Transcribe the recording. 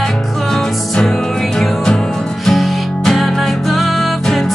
Close to you, and I love the